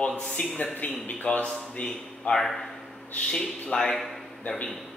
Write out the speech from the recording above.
Called signet ring because they are shaped like the ring.